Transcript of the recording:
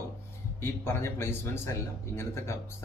ഈ പറഞ്ഞ പ്ലേസ്മെന്റ്സ് എല്ലാം ഇങ്ങനത്തെ.